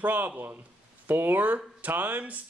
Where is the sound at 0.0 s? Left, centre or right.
Right.